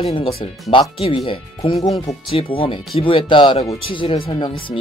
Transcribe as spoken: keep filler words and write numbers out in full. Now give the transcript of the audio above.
것을 막기 위해 공공복지보험에 기부했다라고 취지를 설명했습니다.